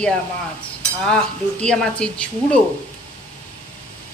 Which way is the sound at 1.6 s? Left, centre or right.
Centre.